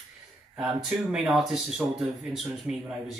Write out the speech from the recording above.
Two main artists who sort of influenced me when I was